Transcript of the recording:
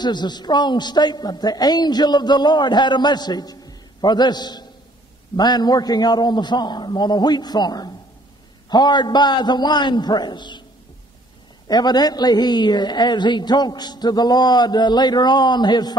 Is a strong statement. The angel of the Lord had a message for this man working out on the farm, on a wheat farm, hard by the wine press. Evidently, as he talks to the Lord later on, his